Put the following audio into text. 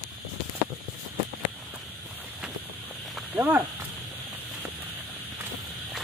Ya, Mar.